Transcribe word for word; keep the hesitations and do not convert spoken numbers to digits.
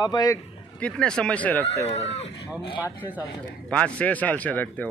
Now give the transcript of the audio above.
आप एक कितने समय से रखते हो? हम पाँच छः साल से रखते हैं। पाँच छः साल से रखते हो।